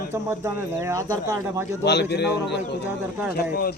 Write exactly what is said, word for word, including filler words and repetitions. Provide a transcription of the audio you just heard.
मतदान आहे, आधार कार्ड आहे माझ्या दोघांचे, नवरा बायकोचे आधार कार्ड आहे.